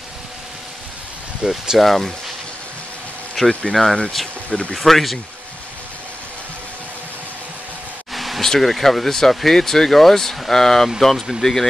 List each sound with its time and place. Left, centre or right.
1.4 s speech: centre
1.8 s speech: centre
3.3 s speech: centre
4.5 s speech: left
4.7 s speech: centre
8.1 s speech: centre